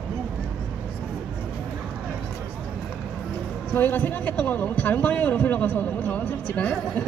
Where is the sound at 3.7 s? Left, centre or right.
Left.